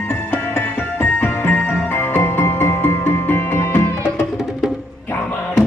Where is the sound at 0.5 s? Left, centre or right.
Left.